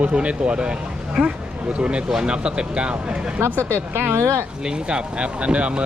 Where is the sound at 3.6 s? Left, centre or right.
Right.